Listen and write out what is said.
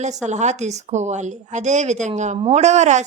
సలహా తీసుకోవాలి. అదేవిధంగా మూడవ రాశి.